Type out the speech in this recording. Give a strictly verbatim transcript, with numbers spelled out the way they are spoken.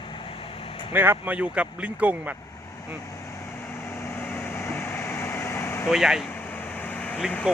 นี่ครับมาอยู่กับลิงกงมัดอืม ตัวใหญ่ ลิงกง